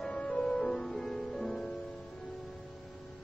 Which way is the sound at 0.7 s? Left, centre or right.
Centre.